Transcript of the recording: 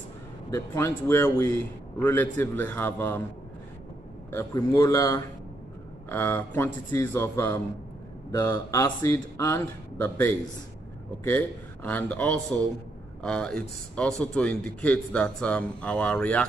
The point where we relatively have equimolar quantities of the acid and the base, okay? And also it's also to indicate that our